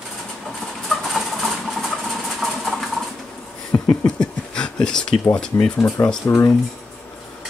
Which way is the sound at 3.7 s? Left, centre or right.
Left.